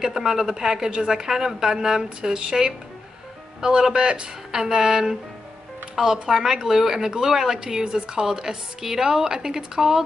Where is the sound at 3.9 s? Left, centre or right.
Right.